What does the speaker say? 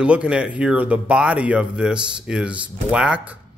You're looking at here, the body of this is black.